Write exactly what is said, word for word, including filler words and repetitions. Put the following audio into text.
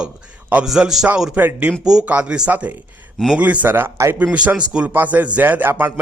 અફઝલ શાહ ઉર્ફે ડિમ્પુ કાદરી સાથે Mughlisara IP mission school પાસે ઝેદ એપાર્ટમેન્ટ.